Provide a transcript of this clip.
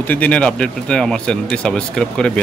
প্রতিদিনের আপডেট পেতে আমার চ্যানেলটি সাবস্ক্রাইব করে।